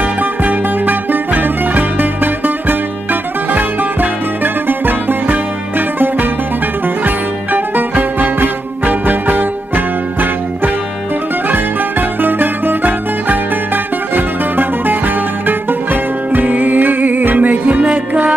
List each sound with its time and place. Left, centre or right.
0.2 s music: right
7.5 s music: right
12.2 s music: right